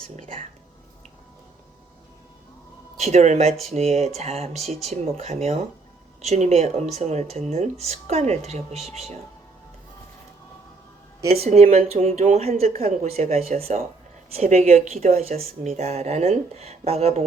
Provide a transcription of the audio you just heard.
기도를 마친 후에 잠시 침묵하며 주님의 음성을 듣는 습관을 들여보십시오. 예수님은 종종 한적한 곳에 가셔서 새벽에 기도하셨습니다. 라는 마가복음.